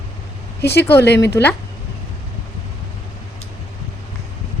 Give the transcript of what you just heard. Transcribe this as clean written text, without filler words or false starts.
हे शिकवलंय मी तुला.